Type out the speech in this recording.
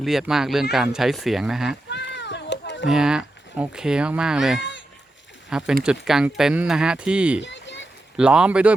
เรียดมากเรื่องการใช้เสียงนะฮะ เนี่ยฮะโอเคมาก ๆ เลย ครับเป็นจุดกางเต็นท์นะฮะที่ ล้อมไปด้วย